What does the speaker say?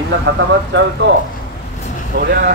みんな固まっちゃうと、そりゃ。